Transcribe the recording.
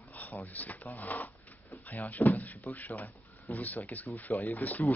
Oh, je sais pas. Rien, je sais pas où je serais. Où vous serez, qu'est-ce que vous feriez? Qu'est-ce que vous